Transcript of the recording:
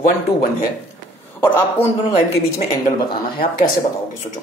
1 to 1 है और आपको उन दोनों लाइन के बीच में एंगल बताना है। आप कैसे बताओगे सोचो।